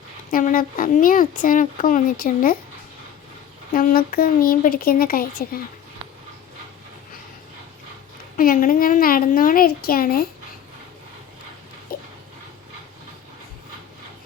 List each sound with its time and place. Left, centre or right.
0.3 s speech: left
3.7 s speech: left
8.4 s speech: left
11.9 s dog: left